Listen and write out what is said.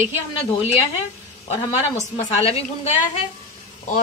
देखिए हमने धो लिया है और हमारा मसाला भी भुन गया है। और।